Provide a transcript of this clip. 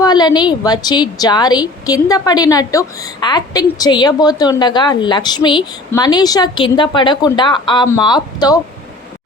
కావాలని వచ్చి జారి కింద పడినట్టు యాక్టింగ్ చెయ్యబోతుండగా లక్ష్మి మనీషా కింద పడకుండా ఆ మాప్తో.